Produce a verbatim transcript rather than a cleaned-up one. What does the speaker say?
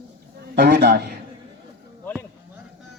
Avinash.